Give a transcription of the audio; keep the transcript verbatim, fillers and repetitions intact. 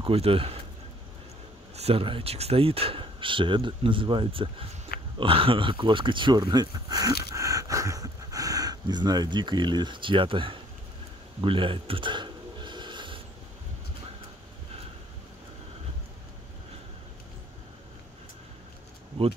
Какой-то сарайчик стоит. Shed называется. Кошка черная. Не знаю, дикая или чья-то гуляет тут. Вот.